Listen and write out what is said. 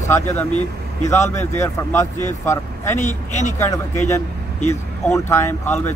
Sajid Hameed, he's always there for Masjid, for any kind of occasion. He's on time, always.